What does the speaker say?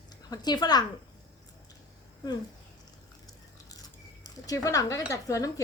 ผักชีฝรั่ง ผักชีฝรั่งก็จากสวนน้ำเขียว